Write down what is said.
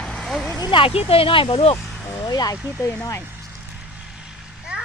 โอ้ยอีหลาขี้ตัวน้อยบ่ลูกโอ้ยอีหลาขี้ตัวน้อย